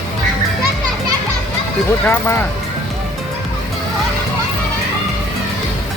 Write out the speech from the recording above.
พี่พุทธครับมา